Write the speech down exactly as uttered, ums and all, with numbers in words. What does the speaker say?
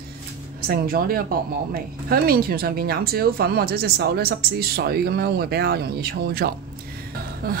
成咗呢個薄膜未？喺麵團上邊染少少粉，或者隻手咧濕啲水咁樣會比較容易操作。